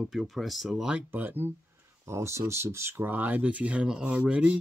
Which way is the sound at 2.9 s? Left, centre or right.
Right.